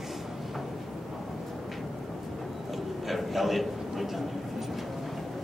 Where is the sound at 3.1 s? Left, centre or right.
Centre.